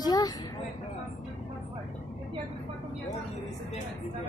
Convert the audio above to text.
Друзья.